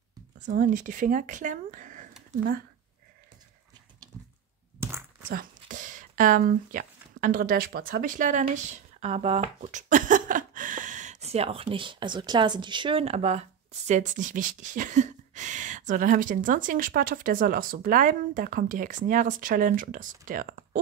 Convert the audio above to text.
So, nicht die Finger klemmen. Na. So. Ja, andere Dashboards habe ich leider nicht, aber gut. Ist ja auch nicht, also klar sind die schön, aber ist jetzt nicht wichtig. So, dann habe ich den sonstigen Spartopf, der soll auch so bleiben. Da kommt die Hexenjahres-Challenge und der.